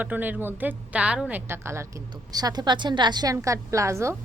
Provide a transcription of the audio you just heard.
কটনের মধ্যে দারুণ একটা কালার কিন্তু। সাথে পাচ্ছেন রাশিয়ান কাট প্লাজো।